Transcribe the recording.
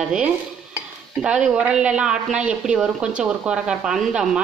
அதாவது உரல்லெல்லாம் ஆட்டினா எப்படி வரும், கொஞ்சம் ஒரு குறை கரப்பா அந்த.